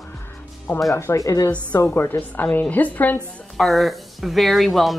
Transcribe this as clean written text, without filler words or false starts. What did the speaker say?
Oh my gosh, like it is so gorgeous. I mean, his prints are very well